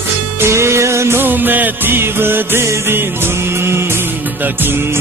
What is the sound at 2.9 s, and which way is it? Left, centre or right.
Music, right.